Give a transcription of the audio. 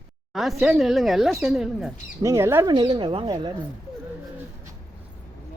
சேர்ந்து நில்லுங்க, எல்லாம் சேர்ந்து நில்லுங்க. நீங்கள் எல்லாருமே நில்லுங்க, வாங்க எல்லாரும் நில்லுங்க.